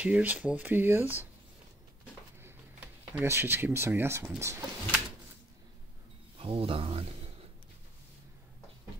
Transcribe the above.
Tears for Fears. I guess she's keeping some yes ones. Hold on.